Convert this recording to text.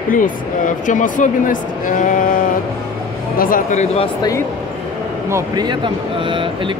Плюс, в чем особенность, дозаторы 2 стоит, но при этом